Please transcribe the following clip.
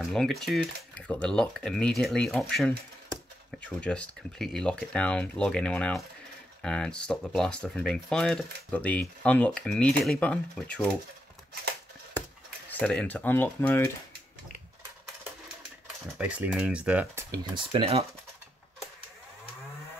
And longitude. We've got the lock immediately option, which will just completely lock it down, log anyone out, and stop the blaster from being fired. We've got the unlock immediately button, which will set it into unlock mode. That basically means that you can spin it up.